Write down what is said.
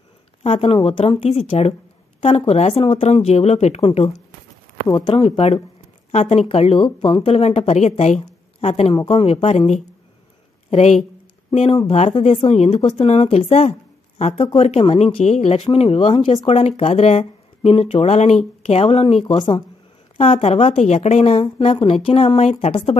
అతను ఉత్తరం తీసిచ్చాడు. తనకు రాసిన ఉత్తరం జేబులో పెట్టుకుంటూ ఉత్తరం విప్పాడు. అతని కళ్ళు పంక్తుల వెంట పరిగెత్తాయి. అతని ముఖం విప్పారింది. రేయ్, నేను భారతదేశం ఎందుకొస్తున్నానో తెలుసా? అక్క కోరిక మన్నించి లక్ష్మిని వివాహం చేసుకోవడానికి కాదురా, నిన్ను చూడాలని, కేవలం నీ కోసం. ఆ తర్వాత ఎక్కడైనా నాకు నచ్చిన అమ్మాయి తటస్థ.